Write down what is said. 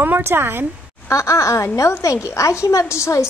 One more time. No thank you. I came up to tell you.